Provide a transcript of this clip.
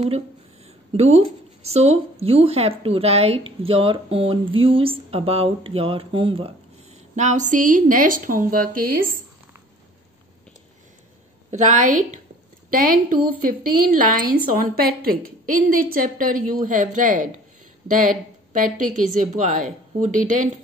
do. So you have to write your own views about your homework. Now see, next homework is write 10 to 15 lines on Patrick. In this chapter you have read that Patrick is a boy who didn't